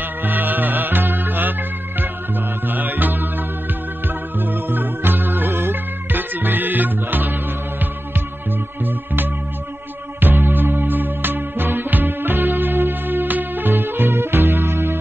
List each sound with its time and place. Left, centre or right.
0.0 s music: right
8.8 s music: right